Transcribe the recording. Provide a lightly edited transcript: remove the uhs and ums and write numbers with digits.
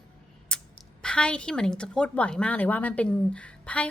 ไพ่ที่หมอหนิงจะพูดบ่อยมากเลยว่ามันเป็นไพ่